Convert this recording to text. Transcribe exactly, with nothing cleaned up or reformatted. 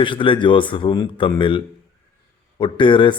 സുവിശേഷത്തിലെ ജോസഫും തമ്മിൽ ഒട്ടേറെ.